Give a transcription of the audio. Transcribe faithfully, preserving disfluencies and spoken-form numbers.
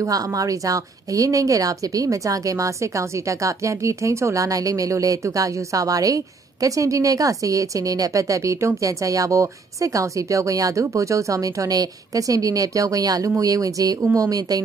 ဟာအမားတွေကြောင့် အရေးနှိမ့်ခဲ့တာဖြစ်ပြီး မကြခင်မှာ စစ်ကောင်စီတပ်က ပြန်ပြီးထိန်းချုပ်လာနိုင်လိမ့်မယ်လို့လည်း သူကယူဆပါတယ်။ ကချင်ပြည်နယ်က စစ်ရေးအခြေအနေနဲ့ပတ်သက်ပြီး တုံ့ပြန်ချက်ရဖို့ စစ်ကောင်စီပြောခွင့်ရသူ ဗိုလ်ချုပ်ဇော်မင်းထွန်းနဲ့ ကချင်ပြည်နယ်ပြောခွင့်ရ လူမှုရေးဝန်ကြီး ဦးမိုးမင်းသိန်း